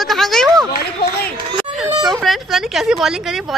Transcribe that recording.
कहाँ गई वो? बॉलिंग हो गई। तो फ्रेंड्स पता नहीं कैसी बॉलिंग करी।